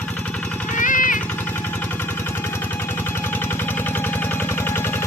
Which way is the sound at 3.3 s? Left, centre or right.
Left.